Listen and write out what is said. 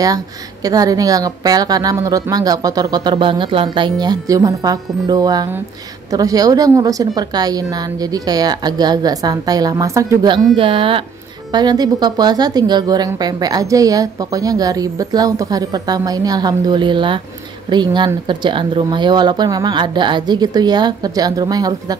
Ya, kita hari ini nggak ngepel karena menurut Mah nggak kotor-kotor banget lantainya, cuman vakum doang. Terus ya udah ngurusin perkainan, jadi kayak agak-agak santai lah. Masak juga enggak. Paling nanti buka puasa tinggal goreng pempek aja ya. Pokoknya nggak ribet lah untuk hari pertama ini, alhamdulillah ringan kerjaan rumah ya. Walaupun memang ada aja gitu ya kerjaan rumah yang harus kita